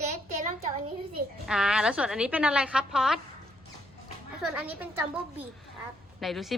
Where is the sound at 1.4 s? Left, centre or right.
Centre.